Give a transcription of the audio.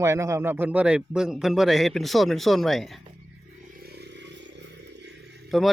ไว้เนาะครับเนาะเพิ่นบ่ได้เบิ่งเพิ่นบ่ได้เฮ็ดเป็นโซนเป็นโซนไว้ เพิ่นบ่